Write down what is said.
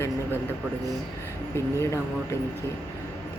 എന്നെ ബന്ധപ്പെടുകയും പിന്നീട് അങ്ങോട്ടെനിക്ക്.